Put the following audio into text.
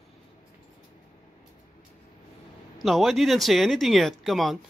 No, I didn't say anything yet. Come on.